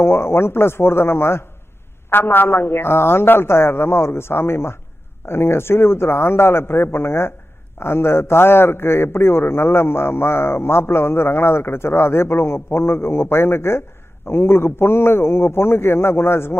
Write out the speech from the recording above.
1+4 தானேம்மா? ஆமா ஆமாங்க. ஆண்டாள் தாயார் தாம்மா அவருக்கு சாமிம்மா. நீங்கள் ஸ்ரீவில்லிபுத்தூர் ஆண்டாளை ப்ரே பண்ணுங்கள். அந்த தாயாருக்கு எப்படி ஒரு நல்ல மாப்பிள்ளை வந்து ரங்கநாதர் கிடைச்சாரோ அதே போல் உங்கள் பொண்ணுக்கு, உங்கள் பையனுக்கு, உங்களுக்கு பொண்ணு, உங்கள் பொண்ணுக்கு என்ன குணாதிசயமோ.